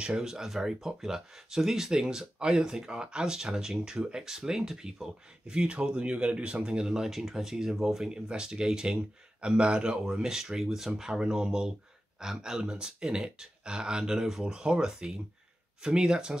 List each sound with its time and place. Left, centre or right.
0.0 s speech: centre
8.1 s speech: centre